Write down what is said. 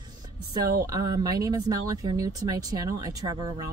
So my name is Mel. If you're new to my channel, I travel around.